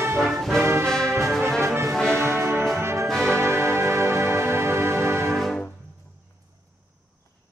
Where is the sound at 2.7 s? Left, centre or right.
Right.